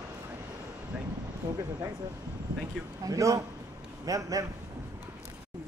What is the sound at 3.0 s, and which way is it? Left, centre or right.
A man's voice, right.